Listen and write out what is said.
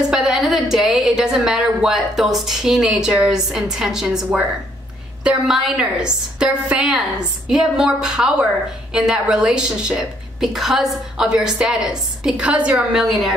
By the end of the day, it doesn't matter what those teenagers' intentions were. They're minors, they're fans. You have more power in that relationship because of your status, because you're a millionaire.